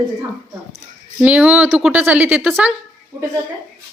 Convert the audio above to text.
मी हो, तू कुठं चालली ते तर सांग. कुठे जाते?